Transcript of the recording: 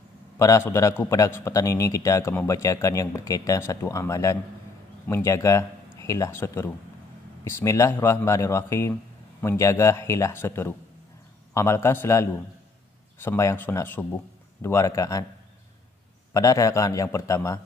Para saudaraku, pada kesempatan ini kita akan membacakan yang berkaitan satu amalan menjaga hilah seteru. Bismillahirrahmanirrahim. Menjaga hilah seteru. Amalkan selalu sembahyang sunat subuh 2 rakaat. Pada rakaat yang pertama,